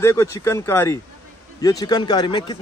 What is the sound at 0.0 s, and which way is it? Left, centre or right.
A man's voice, centre.